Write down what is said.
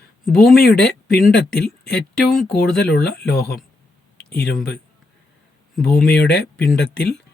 ഭൂമിയുടെ പിണ്ഡത്തിൽ ഏറ്റവും കൂടുതലുള്ള ലോഹം? ഇരുമ്പ്. ഭൂമിയുടെ പിണ്ഡത്തിൽ.